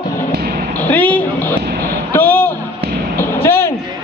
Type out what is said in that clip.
3 2 change.